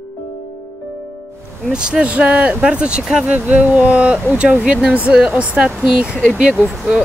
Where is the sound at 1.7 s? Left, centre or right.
Centre.